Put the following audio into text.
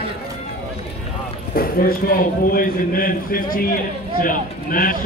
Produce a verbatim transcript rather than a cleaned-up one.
First call, boys and men, fifteen to master.